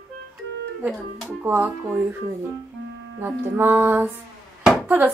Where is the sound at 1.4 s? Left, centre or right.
Right.